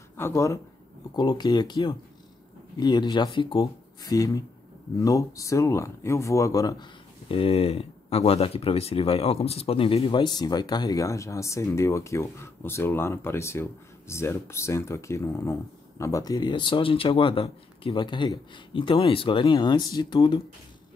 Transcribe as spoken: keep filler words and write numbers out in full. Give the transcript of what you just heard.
Agora eu coloquei aqui, ó, e ele já ficou firme no celular. Eu vou agora é, aguardar aqui para ver se ele vai. Ó, como vocês podem ver, ele vai sim, vai carregar. Já acendeu aqui o, o celular, apareceu zero por cento aqui no, no, na bateria. É só a gente aguardar que vai carregar. Então é isso, galerinha. Antes de tudo,